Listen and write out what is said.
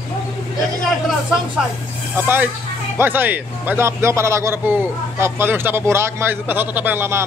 Rapaz, vai sair. Vai dar uma parada agora pra fazer uns tapa-buraco, mas o pessoal tá trabalhando lá.